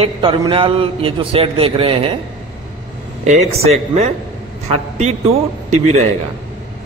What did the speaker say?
एक टर्मिनल ये जो सेट देख रहे हैं, एक सेट में 32 TB रहेगा।